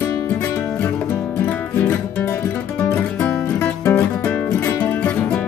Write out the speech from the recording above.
(no speech)